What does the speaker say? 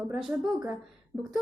Obraża Boga, bo kto